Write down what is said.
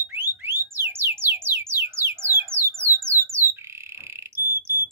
(no speech)